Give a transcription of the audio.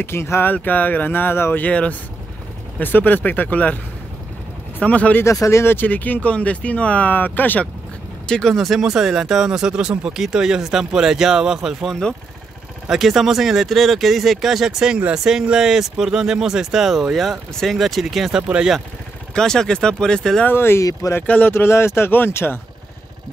Quinjalca, Granada, Olleros. Es súper espectacular. Estamos ahorita saliendo de Chiliquín con destino a Cashac. Chicos, nos hemos adelantado nosotros un poquito, ellos están por allá abajo al fondo. Aquí estamos en el letrero que dice Cashac Sengla. Sengla es por donde hemos estado, ¿ya? Sengla, Chiliquín está por allá. Cashac está por este lado y por acá al otro lado está Goncha.